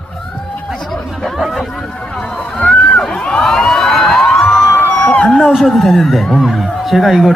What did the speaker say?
안 나오셔도 되는데, 어머니. 제가 이거.